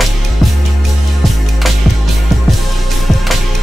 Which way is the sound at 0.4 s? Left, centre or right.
Centre.